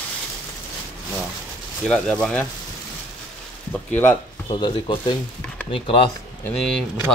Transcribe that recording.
Nah, kilat ya bang ya. Berkilat, sudah di coating. Ini keras, ini besar.